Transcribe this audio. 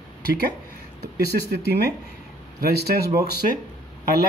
ठीक है, तो इस स्थिति में रेजिस्टेंस बॉक्स से अलग।